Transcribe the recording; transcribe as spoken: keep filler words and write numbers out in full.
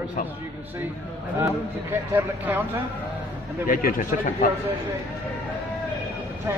Phẩm. You can see um, the tablet counter. Dây chuyền sản xuất sản phẩm.